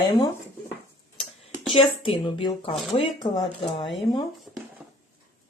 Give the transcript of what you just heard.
Частину білка викладаємо.